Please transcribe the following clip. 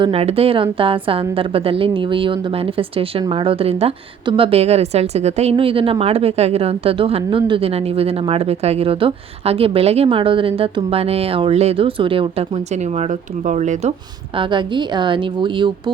ನಡೆದೇ ಇರೋಂಥ ಸಂದರ್ಭದಲ್ಲಿ ನೀವು ಈ ಒಂದು ಮ್ಯಾನಿಫೆಸ್ಟೇಷನ್ ಮಾಡೋದ್ರಿಂದ ತುಂಬ ಬೇಗ ರಿಸಲ್ಟ್ ಸಿಗುತ್ತೆ. ಇನ್ನು ಇದನ್ನು ಮಾಡಬೇಕಾಗಿರೋವಂಥದ್ದು 11 ದಿನ ನೀವು ಇದನ್ನು ಮಾಡಬೇಕಾಗಿರೋದು. ಹಾಗೆ ಬೆಳಗ್ಗೆ ಮಾಡೋದ್ರಿಂದ ತುಂಬಾ ಒಳ್ಳೆಯದು. ಸೂರ್ಯ ಹುಟ್ಟೋಕ್ಕೆ ಮುಂಚೆ ನೀವು ಮಾಡೋದು ತುಂಬ ಒಳ್ಳೆಯದು. ಹಾಗಾಗಿ ನೀವು ಈ ಉಪ್ಪು.